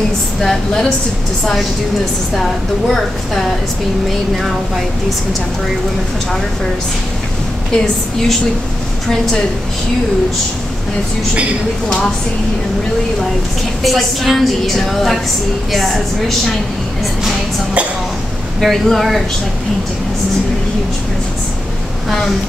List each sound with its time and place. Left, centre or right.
0.4 s a woman's voice: centre
2.9 s a woman's voice: centre
7.7 s a woman's voice: centre
13.8 s a woman's voice: centre
18.6 s a woman's voice: centre